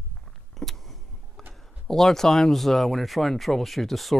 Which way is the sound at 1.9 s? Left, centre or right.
Centre.